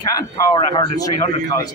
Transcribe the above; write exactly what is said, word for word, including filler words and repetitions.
Can't power a herd of three hundred cows.